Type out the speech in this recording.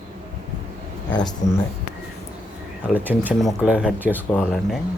వేస్తుంది. అలా చిన్న చిన్న ముక్కలుగా కట్ చేసుకోవాలండి.